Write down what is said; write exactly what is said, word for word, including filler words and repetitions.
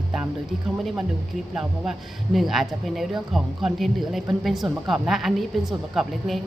ตามโดยที่เขาไม่ได้มาดูคลิปเราเพราะว่าหนึ่งอาจจะเป็นในเรื่องของคอนเทนต์หรืออะไรเป็นเป็นส่วนประกอบนะ อันนี้เป็นส่วนประกอบเล็กๆ